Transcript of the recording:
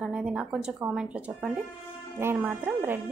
అనేది నాకు కొంచెం కామెంట్లో చెప్పండి. నేను మాత్రం బ్రెడ్ని.